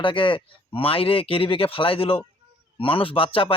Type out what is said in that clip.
মাইরে কেরিবেকে ফালাই দিল, মানুষ বাচ্চা পায়।